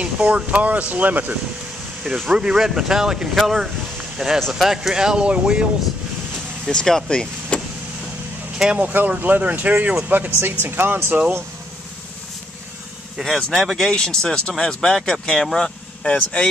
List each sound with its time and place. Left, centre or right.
0.0 s speech: right
2.0 s speech: centre
6.7 s speech: centre
7.1 s vehicle: centre
8.7 s speech: right
10.4 s speech: right
11.1 s speech: right
13.2 s speech: centre
15.5 s vehicle: centre
16.1 s speech: left